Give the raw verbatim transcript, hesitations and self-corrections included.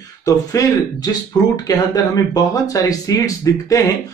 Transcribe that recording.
तो फिर जिस फ्रूट के अंदर हमें बहुत सारी सीड्स दिखते हैं।